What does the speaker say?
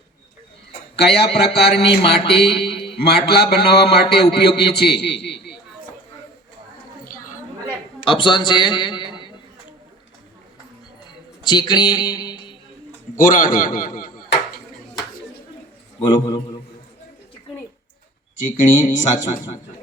કયા પ્રકારની માટી માટલા બનાવવા માટે ઉપયોગી છે? ઓપ્શન છે ચીકણી, ગોરાડુ. બોલો. ચીકણી સાચું.